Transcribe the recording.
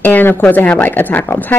And of course, they have like Attack on Titan.